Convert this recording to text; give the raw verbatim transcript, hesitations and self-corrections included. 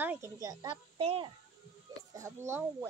I can get up there. It's a long way.